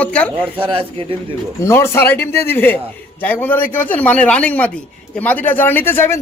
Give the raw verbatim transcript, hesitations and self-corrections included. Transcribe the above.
চমৎকার। নর স্যার আজকে ডিম দিব। নর সারাই ডিম দিয়ে দিবে। যাই হোক বন্ধুরা, দেখতে পাচ্ছেন মানে রানিং মাদি। এই মাদিটা যারা নিতে চাইবেন।